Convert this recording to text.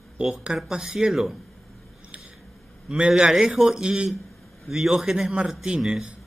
Óscar Paciello. Melgarejo y Diógenes Martínez.